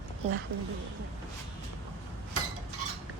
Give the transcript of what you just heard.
Nah.